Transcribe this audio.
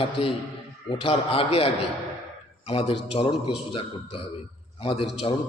ঘাটে ওঠার আগে আগে আমাদের চলনকে সোজা করতে হবে, আমাদের চলন।